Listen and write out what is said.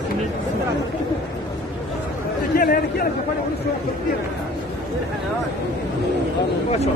Gel hele gel.